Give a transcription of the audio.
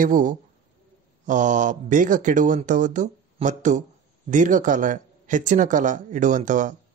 ನೀವು ಬೇಗ ಕೆಡುವಂಥದ್ದು ಮತ್ತು ದೀರ್ಘಕಾಲ ಹೆಚ್ಚಿನ ಕಾಲ ಇಡುವಂಥ.